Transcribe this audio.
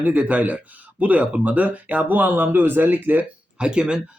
Detaylar. Bu da yapılmadı. Yani bu anlamda özellikle hakemin